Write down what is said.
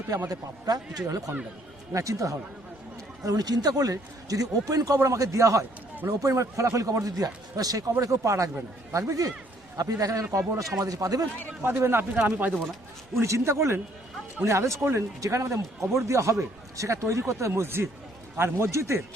আমাদের পাপটা কিছুটা হলে খণ্ডাবে না, চিন্তা ধারণা। তাহলে উনি চিন্তা করলেন, যদি ওপেন কবর আমাকে দেওয়া হয়, মানে ওপেন মানে খোলাখুলি কবর যদি দেওয়া হয়, তাহলে সেই কবরে কেউ পা রাখবে না। রাখবে কি? আপনি দেখেন এখানে কবর সমাধি পা দেবেন? পা দেবেন না। আপনি আমি পা দেবো না। উনি চিন্তা করলেন, উনি আদেশ করলেন, যেখানে আমাদের কবর দেওয়া হবে সেখানে তৈরি করতে হবে মসজিদ, আর মসজিদের।